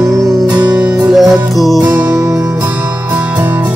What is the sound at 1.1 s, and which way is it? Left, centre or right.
Music, centre.